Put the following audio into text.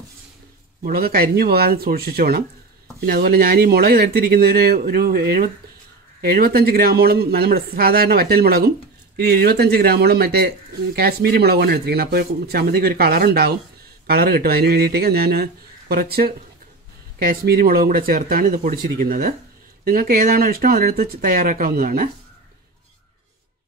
മുളക് കരിഞ്ഞു പോകാതെ സൂക്ഷിച്ചോണം. പിന്നെ അതുപോലെ ഞാൻ ഈ മുളക് എടുത്തിരിക്കുന്ന ഒരു 75 ഗ്രാമോളം നമ്മുടെ സാധാരണ വറ്റൽ മുളകും ഒരു 75 ഗ്രാമോളം മറ്റേ കാശ്മീരി മുളകുമാണ് എടുത്തിരിക്കുന്നത്. അപ്പോൾ ചമ്മന്തിക്ക് ഒരു കളറുണ്ടാകും, കളറ് കിട്ടും. അതിന് വേണ്ടിയിട്ട് ഞാൻ കുറച്ച് കാശ്മീരി മുളകും കൂടെ ചേർത്താണ് ഇത് പൊടിച്ചിരിക്കുന്നത്. നിങ്ങൾക്ക് ഏതാണോ ഇഷ്ടം അതെടുത്ത് തയ്യാറാക്കാവുന്നതാണ്.